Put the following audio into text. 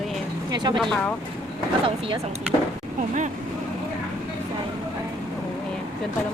เนี่ยชอบอันนี้ มะพร้าว เอาสองสีเอาสองสีหอมมาก ใส่ไปโอ้โหเกินไปแล้ว